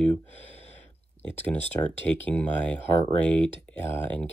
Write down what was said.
It's going to start taking my heart rate and